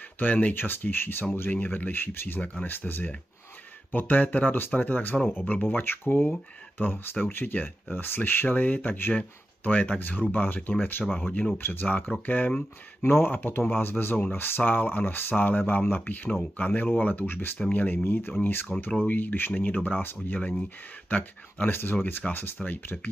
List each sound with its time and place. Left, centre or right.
0.2 s speech: left
5.6 s speech: left
13.0 s speech: left